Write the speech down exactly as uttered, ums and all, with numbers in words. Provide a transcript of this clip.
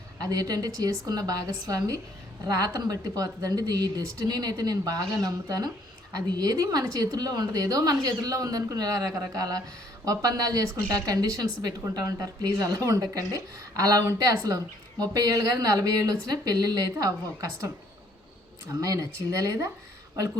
అదేంటంటే చేసుకున్న భాగస్వామి రాతను బట్టి పోతుందండి. ఈ డెస్టినీని అయితే నేను బాగా నమ్ముతాను. అది ఏది మన చేతుల్లో ఉండదు. ఏదో మన చేతుల్లో ఉందనుకుని ఇలా రకరకాల ఒప్పందాలు చేసుకుంటా, కండిషన్స్ పెట్టుకుంటా ఉంటారు. ప్లీజ్ అలా ఉండకండి. అలా ఉంటే అసలు ముప్పై ఏళ్ళు కాదు నలభై ఏళ్ళు వచ్చినా పెళ్ళిళ్ళు అయితే అవ్వవు, కష్టం. అమ్మాయి నచ్చిందా లేదా, వాళ్ళు.